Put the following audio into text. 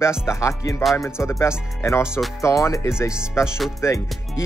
Best, the hockey environments are the best, and also Thon is a special thing.